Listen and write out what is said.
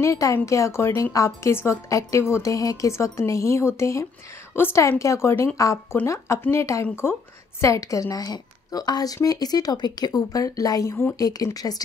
अपने टाइम के अकॉर्डिंग आप किस वक्त एक्टिव होते हैं, किस वक्त नहीं होते हैं, उस टाइम के अकॉर्डिंग आपको ना अपने टाइम को सेट करना है। तो आज मैं इसी टॉपिक के ऊपर लाई हूँ एक इंटरेस्टिंग।